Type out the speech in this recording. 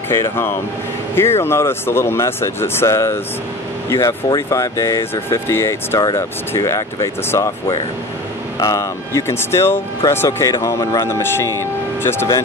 OK to home. Here you'll notice the little message that says you have 45 days or 58 startups to activate the software. You can still press OK to home and run the machine. Just eventually.